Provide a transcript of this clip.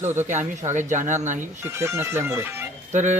होतं की आम्ही शाळेत जाणार नाही शिक्षक नसल्यामुळे. तर.